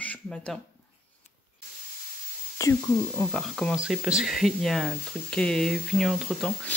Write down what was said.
Matin. Du coup, on va recommencer parce qu'il y a un truc qui est venu entre temps.